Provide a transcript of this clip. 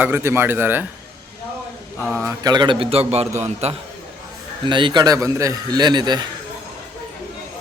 ಜಾಗೃತಿ ಮಾಡಿದ್ದಾರೆ, ಕೆಳಗಡೆ ಬಿದ್ದೋಗಬಾರ್ದು ಅಂತ. ಇನ್ನು ಈ ಕಡೆ ಬಂದರೆ ಇಲ್ಲೇನಿದೆ?